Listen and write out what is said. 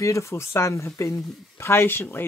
Beautiful son have been patiently